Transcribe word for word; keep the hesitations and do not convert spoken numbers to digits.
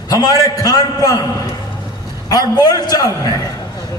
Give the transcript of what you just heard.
हमारे खान पान और बोलचाल में।